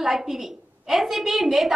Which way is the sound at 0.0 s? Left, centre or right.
Centre.